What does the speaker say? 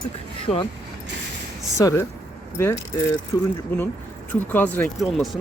Şu an sarı ve turuncu, bunun turkuaz renkli olmasını.